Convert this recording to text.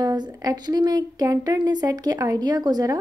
actually में canter ने set के आइडिया को ज़रा